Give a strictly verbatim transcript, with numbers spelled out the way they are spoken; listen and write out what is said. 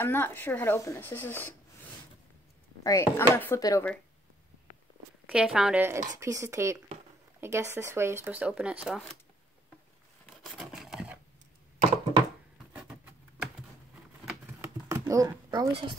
I'm not sure how to open this. This is... Alright, I'm gonna flip it over. Okay, I found it. It's a piece of tape. I guess this way you're supposed to open it, so. Nope, it always has to.